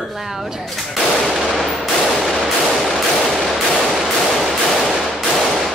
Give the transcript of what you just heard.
Loud.